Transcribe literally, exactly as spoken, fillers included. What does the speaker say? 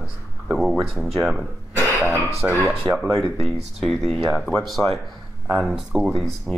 That were all written in German. Um, so we actually uploaded these to the, uh, the website, and all these new